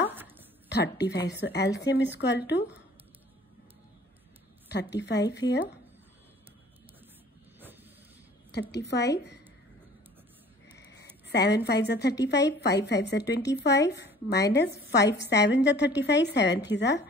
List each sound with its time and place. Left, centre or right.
0.1 s a sound: centre
0.7 s a woman's voice: left
4.6 s a woman's voice: left
8.5 s a woman's voice: left
10.8 s a sound: left
11.2 s a woman's voice: left